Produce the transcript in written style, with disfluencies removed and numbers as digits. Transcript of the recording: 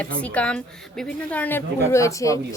Capsicum, বিভিন্ন ধরনের ফুল রয়েছে।